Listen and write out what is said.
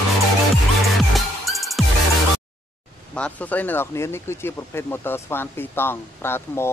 បាទសួស្តីអ្នកនរគ្នានេះគឺជាប្រភេទម៉ូទ័រស្វាន2តង់ប្រើថ្ម។